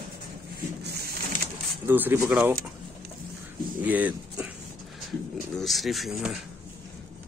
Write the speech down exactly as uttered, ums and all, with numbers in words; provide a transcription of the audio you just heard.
दूसरी पकड़ाओ, ये दूसरी फीमेल।